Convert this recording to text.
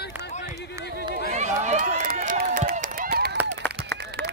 Come on, guys.